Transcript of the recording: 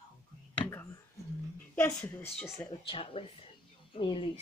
And gone. Yes, so it's just a little chat with me and Lucy.